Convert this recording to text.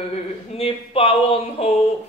Nippa on ho.